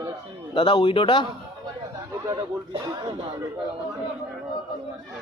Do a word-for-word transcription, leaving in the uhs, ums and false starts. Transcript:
দাদা, উইডোটা?